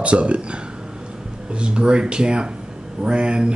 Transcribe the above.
Of it? It was a great camp. Ran.